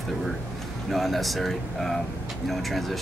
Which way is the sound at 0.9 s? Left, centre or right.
Centre.